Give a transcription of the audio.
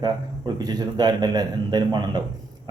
ഒളിപ്പിച്ച് വെച്ചിട്ടും കാര്യമുണ്ടല്ല, എന്തായാലും മണമുണ്ടാവും.